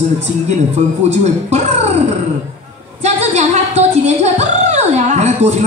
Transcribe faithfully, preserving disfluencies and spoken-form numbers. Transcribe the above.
经验的丰富，就会。这样子讲，他多几年就会了啦。多听。